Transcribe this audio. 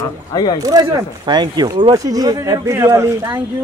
आइए आइए। Thank you. Urvashi ji, happy Diwali. Thank you.